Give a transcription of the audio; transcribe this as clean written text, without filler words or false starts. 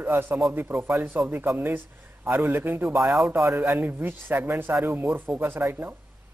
Some of the profiles of the companies are you looking to buy out, or and in which segments are you more focused right now?